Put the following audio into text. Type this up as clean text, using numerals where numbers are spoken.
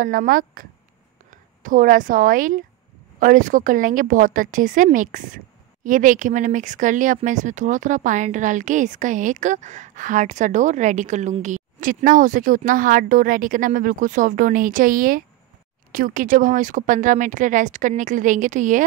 नमक, थोड़ा सा ऑयल और इसको कर लेंगे बहुत अच्छे से मिक्स। ये देखिए मैंने मिक्स कर लिया। अब मैं इसमें थोड़ा थोड़ा पानी डाल के इसका एक हार्ड सा डो रेडी कर लूँगी। जितना हो सके उतना hard dough ready करना, हमें बिल्कुल सॉफ्ट डो नहीं चाहिए, क्योंकि जब हम इसको 15 मिनट के लिए रेस्ट करने के लिए देंगे तो ये